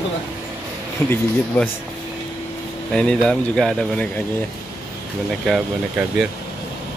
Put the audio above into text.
Digigit bos. Nah, ini dalam juga ada bonekanya ya. Boneka-boneka bir.